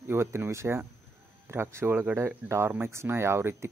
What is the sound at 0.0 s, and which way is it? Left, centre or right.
Speech, right.